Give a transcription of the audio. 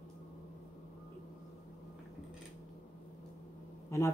And